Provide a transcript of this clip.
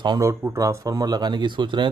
Sound output transformer लगाने की सोच रहे हैं।